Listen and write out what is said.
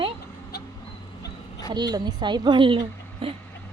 അല്ലല്ലോ, നീ സായിപ്പാണല്ലോ.